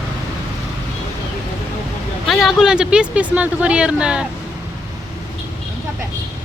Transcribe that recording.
ಅಂಚ ಅಗುಲು ಅಂಚ piece piece ಮಲ್ತು ಕೊರಿಯರ್ನ. ಚಪ್ಪೆ.